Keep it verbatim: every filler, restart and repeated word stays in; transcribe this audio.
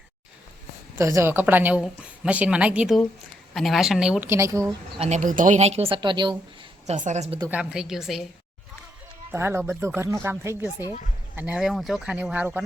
તો જો કપડાને એવું મશીનમાં નાખી દીધું અને વાસણને એવું ઉટકી નાખ્યું અને બધું ધોઈ નાખ્યું સટવા જેવું. તો સરસ બધું કામ થઈ ગયું છે. તો હાલો, બધું ઘરનું કામ થઈ ગયું છે અને હવે હું ચોખાને એવું સારું કરી.